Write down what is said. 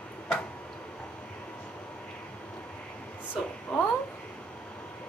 Så.